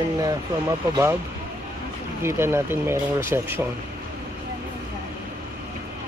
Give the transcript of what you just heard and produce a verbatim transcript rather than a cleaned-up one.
And uh, from up above, kita natin mayroong reception.